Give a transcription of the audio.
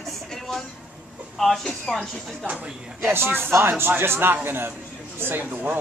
Anyone? She's fun. She's just not for you. Yeah, she's fun. She's just not gonna save the world.